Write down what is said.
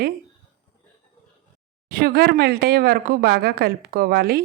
Sugar melt అయ్యే వరకు బాగా కలుపుకోవాలి.